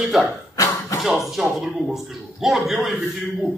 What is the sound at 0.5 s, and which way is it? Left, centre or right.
Cough, left.